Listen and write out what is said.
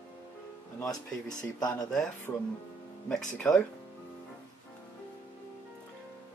A nice PVC banner there from Mexico.